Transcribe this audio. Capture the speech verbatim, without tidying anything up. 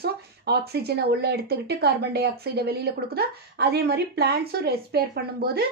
ஆக்சிஜனை உள்ளே எடுத்துக்கிட்டு கார்பன் டை ஆக்சைடை வெளியில் கொடுக்குதோ, அதே மாதிரி பிளான்ட்ஸும் ரெஸ்பயர் பண்ணும்போது.